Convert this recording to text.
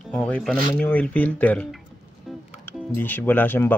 Okay pa naman yung oil filter. Hindi siya, wala siyang.